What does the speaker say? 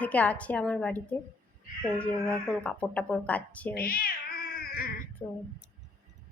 থেকে আছে আমার বাড়িতে। এই যে ও এখন কাপড় টাপড় কাচছে। তো।